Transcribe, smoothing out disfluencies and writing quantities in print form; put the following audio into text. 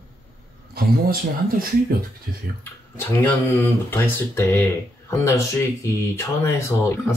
방송하시면 한 달 수입이 어떻게 되세요? 작년부터 했을 때 한 달 수익이 1,000에서 한